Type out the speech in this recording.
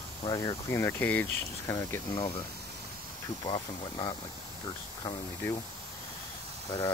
We're out here cleaning their cage, just kind of getting all the poop off and whatnot, like birds commonly do. But